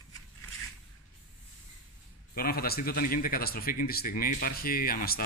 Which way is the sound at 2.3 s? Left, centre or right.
Left.